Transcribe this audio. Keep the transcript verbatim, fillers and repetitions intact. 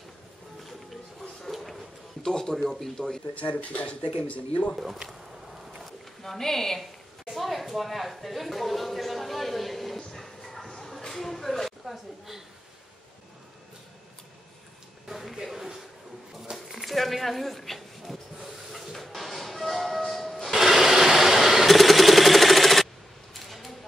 Tohtoriopintoihin säilyttäkää se tekemisen ilo. No niin. Sarjakuvanäyttelyn. Se on ihan hyvä.